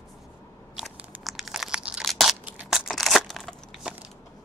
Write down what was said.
(no speech)